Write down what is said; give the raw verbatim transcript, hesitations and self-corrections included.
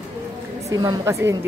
Si ma'am kasi hindi.